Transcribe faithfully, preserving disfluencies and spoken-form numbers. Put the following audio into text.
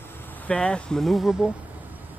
Fast, maneuverable.